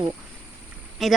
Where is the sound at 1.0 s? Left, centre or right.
Centre.